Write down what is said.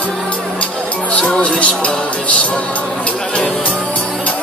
Sans espoir et sans.